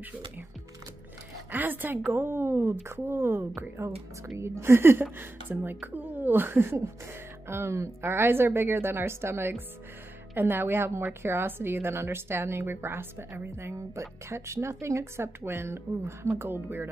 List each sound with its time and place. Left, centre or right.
1.5 s speech: right